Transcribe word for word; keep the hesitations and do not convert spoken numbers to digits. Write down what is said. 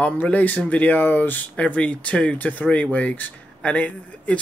I'm releasing videos every two to three weeks, and it it's